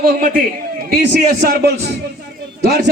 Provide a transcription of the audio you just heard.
బహుమతి DCSR bulls.